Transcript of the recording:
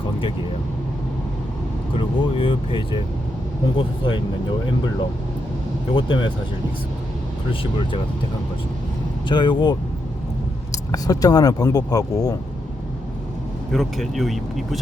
간격이에요. 그리고 요 옆에 이제 공고소사 있는 요 엠블럼, 요거 때문에 사실 exclusive를 제가 선택한 거죠. 제가 요거 설정하는 방법하고 요렇게 요 이쁘지.